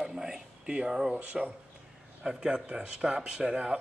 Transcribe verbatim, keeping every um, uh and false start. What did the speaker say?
On my D R O, so I've got the stop set out.